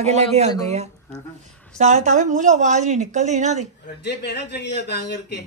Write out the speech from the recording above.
کے لے کے آؤندے آ سارے، تاں وی منہ چوں آواز نہیں نکلدی ایہناں دی۔ رجے پئے نا چنگی طرح، تاں کر کے۔